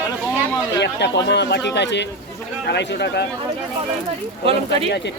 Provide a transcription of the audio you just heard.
এই একটা কমা বাটিক আছে 250 টাকা। কলমকারি আছে।